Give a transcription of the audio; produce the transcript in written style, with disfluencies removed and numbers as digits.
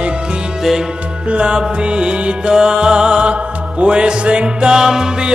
Quiten la vida, pues en cambio.